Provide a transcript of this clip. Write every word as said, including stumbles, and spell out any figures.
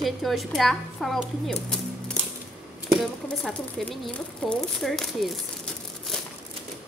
Gente, hoje pra falar a opinião. Vamos começar pelo feminino, com certeza.